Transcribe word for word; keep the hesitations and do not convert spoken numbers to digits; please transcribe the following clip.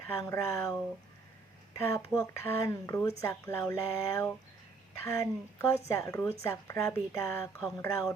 ทางเรา ถ้าพวกท่านรู้จักเราแล้ว ท่านก็จะรู้จักพระบิดาของเรา